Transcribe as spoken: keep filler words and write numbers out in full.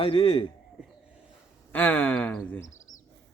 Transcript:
রে। এই যে।